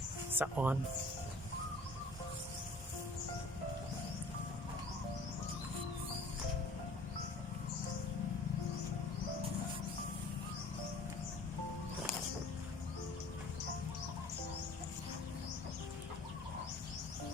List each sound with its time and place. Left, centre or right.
0.3 s speech: centre